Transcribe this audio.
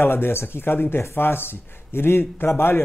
Dessa aqui, cada interface, ele trabalha.